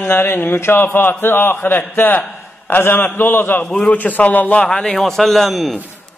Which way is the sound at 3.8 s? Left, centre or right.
Left.